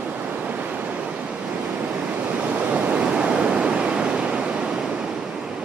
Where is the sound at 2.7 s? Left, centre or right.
Right.